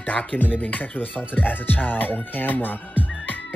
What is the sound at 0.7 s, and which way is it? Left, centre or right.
Speech, left.